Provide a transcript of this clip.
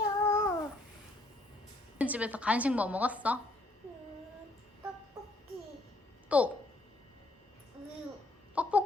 집에서 간식 뭐 먹었어? 떡볶이. 또? 우유. 떡볶이.